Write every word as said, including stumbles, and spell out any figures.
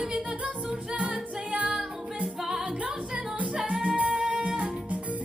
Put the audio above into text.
Jedna glosu żart, że ja obydwa grosze noszę.